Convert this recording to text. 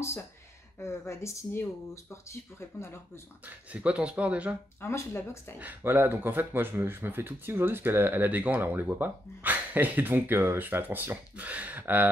Voilà, destinée aux sportifs pour répondre à leurs besoins. C'est quoi ton sport déjà? Alors moi je fais de la boxe thaï. Voilà, donc en fait moi je me fais tout petit aujourd'hui parce qu'elle a des gants là, on les voit pas. Et donc je fais attention.